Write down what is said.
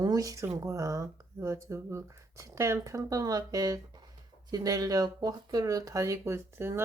너무 싫은 거야. 그래가지고 최대한 평범하게 지내려고 학교를 다니고 있으나.